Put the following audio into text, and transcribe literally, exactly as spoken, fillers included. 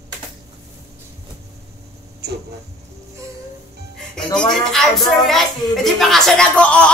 จูบนะ He didn't answer yet. Hindi pa nga siya nag-oo.